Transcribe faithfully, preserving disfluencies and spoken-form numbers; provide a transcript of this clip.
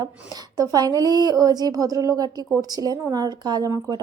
তো ফাইনালি ও যে ভদ্রলোক আর কি করছিলেন, ওনার কাজ আমার খুব একটা।